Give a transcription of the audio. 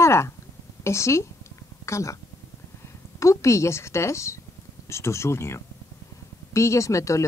Χαρά. Εσύ; Καλά. Πού πήγες χτες; Στο Σούνιο. Πήγες με το